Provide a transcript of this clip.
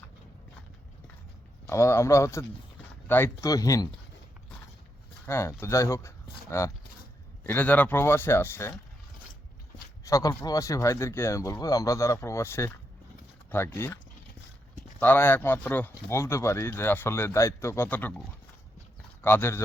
আমরা হচ্ছে দায়িত্বহীন। হ্যাঁ, তো যাই হোক, এটা যারা প্রবাসে আসে, সকল প্রবাসী ভাইদেরকে আমি বলবো, আমরা যারা প্রবাসে থাকি তারা একমাত্র বলতে পারি যে আসলে দায়িত্ব কতটুকু কাজের।